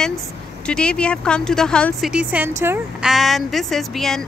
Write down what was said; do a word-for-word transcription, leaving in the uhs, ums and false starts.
Friends, today we have come to the Hull City Centre and this is B N.